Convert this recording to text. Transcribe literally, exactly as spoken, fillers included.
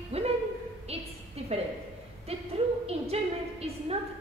Women, it's different. The true enjoyment is not.